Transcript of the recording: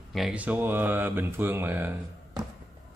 Ngay cái số bình phương mà.